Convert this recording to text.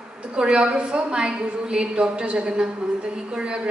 The choreographer, my guru, late Dr. Jagannath Mahanta, he choreographed.